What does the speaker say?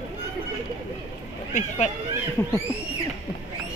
Habis cepat.